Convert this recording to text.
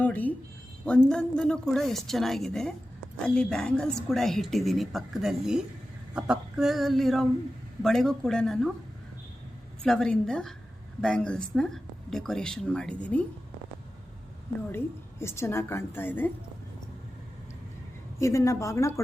ನೋಡಿ, ಒಂದೊಂದನ್ನು ಕೂಡ ಎಷ್ಟು ಚೆನ್ನಾಗಿದೆ. ಅಲ್ಲಿ ಬ್ಯಾಂಗಲ್ಸ್ ಕೂಡ ಇಟ್ಟಿದ್ದೀನಿ ಪಕ್ಕದಲ್ಲಿ. ಆ ಪಕ್ಕದಲ್ಲಿರೋ ಬಳೆಗೂ ಕೂಡ ನಾನು ಫ್ಲವರಿಂದ ಬ್ಯಾಂಗಲ್ಸ್ನ ಡೆಕೋರೇಷನ್ ಮಾಡಿದ್ದೀನಿ. ನೋಡಿ, ಎಷ್ಟು ಚೆನ್ನಾಗಿ ಕಾಣ್ತಾ ಇದೆ. ಇದನ್ನು ಬಾಗ್ಣ.